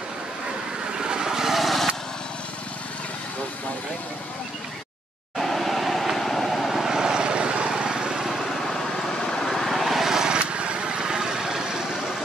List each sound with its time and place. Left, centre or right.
0.9 s vehicle: right
1.6 s vehicle: centre
5.4 s vehicle: centre
6.8 s vehicle: centre
9.2 s vehicle: left
9.7 s vehicle: centre
10.1 s vehicle: right
10.5 s vehicle: right; by 11.6 s centre